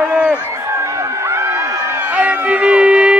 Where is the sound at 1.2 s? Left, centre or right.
Right.